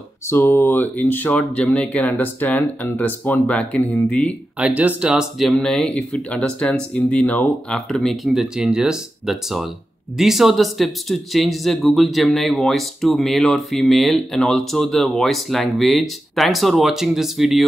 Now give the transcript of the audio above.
So in short, Gemini can understand and respond back in Hindi. I just asked Gemini if it understands Hindi now after making the changes. That's all. These are the steps to change the Google Gemini voice to male or female and also the voice language. Thanks for watching this video.